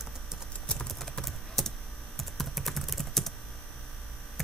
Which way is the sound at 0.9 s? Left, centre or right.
Centre.